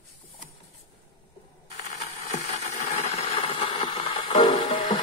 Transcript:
(no speech)